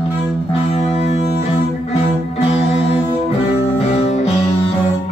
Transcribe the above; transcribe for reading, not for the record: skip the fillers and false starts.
(no speech)